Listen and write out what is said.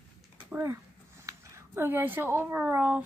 Rare. Okay, so overall,